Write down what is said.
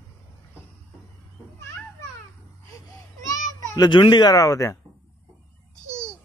ल झुन्डी गर अब त्यहाँ।